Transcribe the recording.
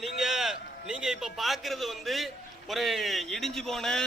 நீங்க இப்ப பாக்குறது வந்து ஒரு இடிஞ்சு போன